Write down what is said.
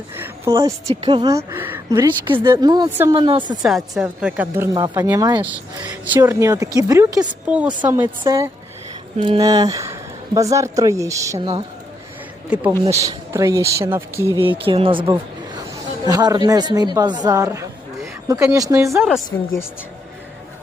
Пластикова. Брючки з. Ну, це в мене асоціація така дурна, понімаєш? Чорні отакі брюки з полосами, це базар Троєщина. Ти помниш Троєщина в Києві, який у нас був гарнезний базар. Ну, звісно, і зараз він є.